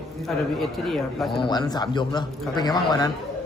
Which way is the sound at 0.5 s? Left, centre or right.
Centre.